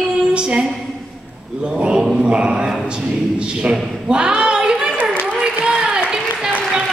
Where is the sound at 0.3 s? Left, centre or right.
Centre.